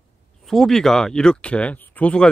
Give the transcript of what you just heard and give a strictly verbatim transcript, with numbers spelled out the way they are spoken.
소비가 이렇게 조수가.